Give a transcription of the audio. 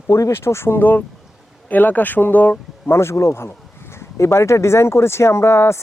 পরিবেশটাও সুন্দর, এলাকা সুন্দর, মানুষগুলোও ভালো। এই বাড়িটা ডিজাইন করেছি আমরা।